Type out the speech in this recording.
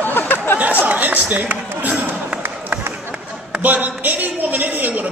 That's our instinct. But any woman in here with a